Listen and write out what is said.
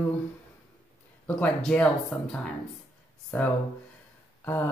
Look like gel sometimes. So,